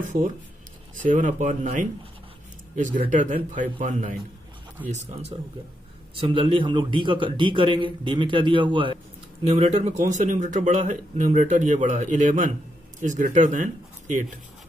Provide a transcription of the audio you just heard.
4 7/9 is greater than 5/9, ये इसका answer हो गया। सिमिलरली हम लोग डी करेंगे। डी में क्या दिया हुआ है, न्यूमरेटर में कौन सा न्यूमरेटर बड़ा है, न्यूमरेटर ये बड़ा है, 11 is greater than 8।